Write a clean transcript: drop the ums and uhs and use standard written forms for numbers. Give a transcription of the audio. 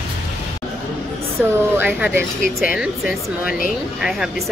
So I hadn't eaten since morning. I have decided.